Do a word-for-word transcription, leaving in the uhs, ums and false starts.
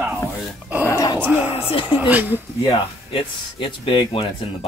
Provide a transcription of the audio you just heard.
Oh, That's massive. Yeah, it's it's big when it's in the